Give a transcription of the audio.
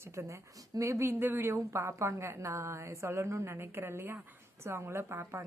இருந்தேன். மேபி இந்த வீடியோவும் பார்ப்பாங்க, நான் சொல்லணும்னு நினைக்கிறேன் இல்லையா? ஸோ அவங்களாம் பார்ப்பாங்க.